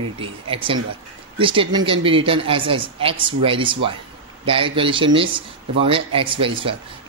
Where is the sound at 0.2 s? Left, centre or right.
Centre.